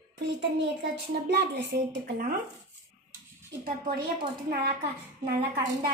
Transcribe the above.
புளி தண்ணி எடுத்து வச்சுருந்தோம்ல, அதில் சேர்த்துக்கலாம். இப்போ பொடியை போட்டு நல்லா கலந்து.